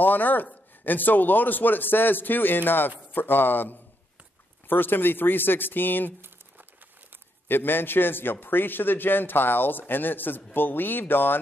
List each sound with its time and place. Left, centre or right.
0.0 s a man's voice: left
6.2 s crumpling: right
7.4 s a man's voice: left